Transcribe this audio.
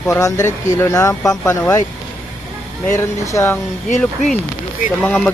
400 kilo ng Pampano White. Meron din siyang yellow pin sa mga.